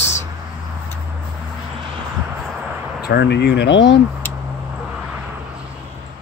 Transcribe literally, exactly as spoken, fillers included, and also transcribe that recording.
Turn the unit on.